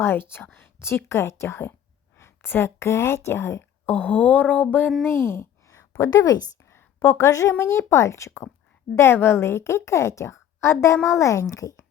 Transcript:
Ці кетяги? Це кетяги горобини. Подивись, покажи мені пальчиком, де великий кетяг, а де маленький.